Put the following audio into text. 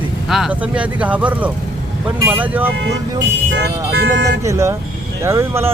तसं मी आधी घाबरलो, पण मला जेव्हा फुल देऊन अभिनंदन केलं त्यावेळी मला.